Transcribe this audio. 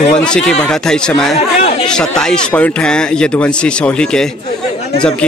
यदुवंशी की बढ़त है इस समय 27 पॉइंट हैं यदुवंशी सोहली के, जबकि।